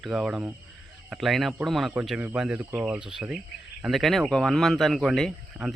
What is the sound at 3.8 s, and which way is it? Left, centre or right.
Speech, centre.